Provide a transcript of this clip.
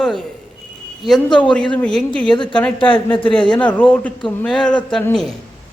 எந்த ஒரு இதுவுமே எங்கே எது கனெக்ட் ஆகிருக்குன்னே தெரியாது. ஏன்னா ரோட்டுக்கு மேலே தண்ணி.